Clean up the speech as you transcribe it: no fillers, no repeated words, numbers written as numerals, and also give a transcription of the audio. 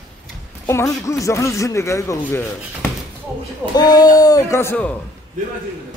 어머, 하나 거기서 하나 주셨네, 이거 그게. 어, 가서.